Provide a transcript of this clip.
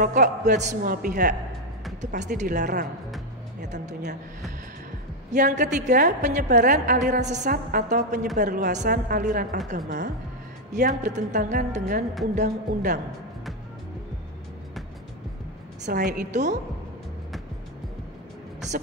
Rokok buat semua pihak, itu pasti dilarang ya tentunya. Yang ketiga, penyebaran aliran sesat atau penyebarluasan aliran agama yang bertentangan dengan undang-undang. Selain itu,